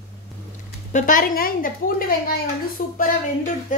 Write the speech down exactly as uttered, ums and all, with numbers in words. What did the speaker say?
இப்போ பாருங்க, இந்த பூண்டு வெங்காயம் வந்து சூப்பராக வெந்துடுத்து.